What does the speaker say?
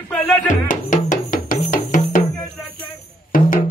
Pẹ̀lẹ́dẹ̀.